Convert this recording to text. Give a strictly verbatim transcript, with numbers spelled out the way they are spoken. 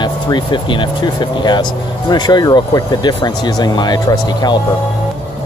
F three fifty and F two fifty has. I'm gonna show you real quick the difference using my trusty caliper.